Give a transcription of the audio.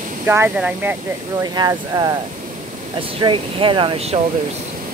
Guy that I met that really has a straight head on his shoulders.